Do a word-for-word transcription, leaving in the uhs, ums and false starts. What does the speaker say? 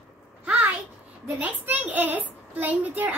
Hi! The next thing is playing with your